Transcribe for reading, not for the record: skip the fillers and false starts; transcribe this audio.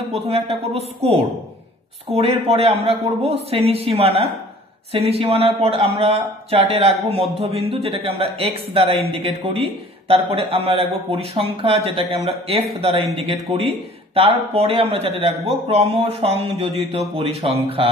প্রথমে একটা করব স্কোর, স্কোরের পরে আমরা করব শ্রেণী সীমানা, শ্রেণী সীমানার পর আমরা চার্টে রাখবো মধ্যবিন্দু, যেটাকে আমরা এক্স দ্বারা ইন্ডিকেট করি। তারপরে আমরা রাখবো পরিসংখ্যা, যেটাকে আমরা এফ দ্বারা ইন্ডিকেট করি। তারপরে আমরা চার্টে রাখবো ক্রমসংযোজিত পরিসংখ্যা।